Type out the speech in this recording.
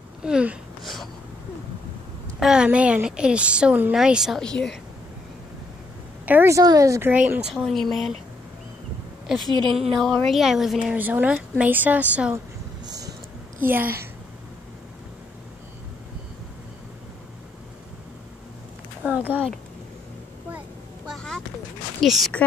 Oh man, it is so nice out here. Arizona is great, I'm telling you, man. If you didn't know already, I live in Arizona, Mesa, so yeah. Oh God. What? What happened? You scratched.